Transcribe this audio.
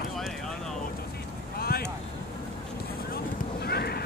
位嚟嗰度。係。